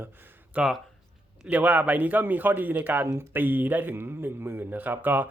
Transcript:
ก็ เรียกว่าใบนี้ก็มีข้อดีในการตีได้ถึง 10,000นะครับ ก็